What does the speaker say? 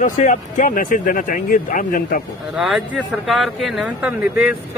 से आप क्या मैसेज देना चाहेंगे आम जनता को? राज्य सरकार के नवीनतम निर्देश।